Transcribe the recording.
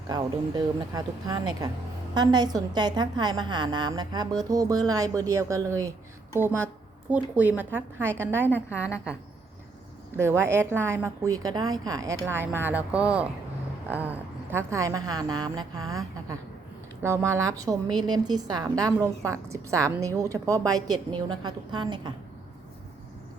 เก่าเดิมๆนะคะ ทุกท่านเลยค่ะ ท่านใดสนใจทักทายมาหาน้ำนะคะ เบอร์โทรเบอร์ไลน์เบอร์เดียวกันเลย โทรมาพูดคุยมาทักทายกันได้นะคะนะคะ หรือว่า add ไลน์มาคุยก็ได้ค่ะ add ไลน์มาแล้วก็ ทักทายมาหาน้ำนะคะนะคะ เรามารับชมมีดเล่มที่ 3 ด้ามลมฝัก 13 นิ้ว เฉพาะใบ 7 นิ้วนะคะ ทุกท่านเลยค่ะ